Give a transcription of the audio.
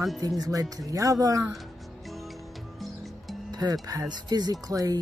One thing's led to the other. Purrp has physically